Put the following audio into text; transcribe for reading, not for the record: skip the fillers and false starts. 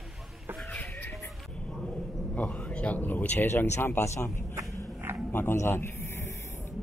好，一路扯上383，孖崗山。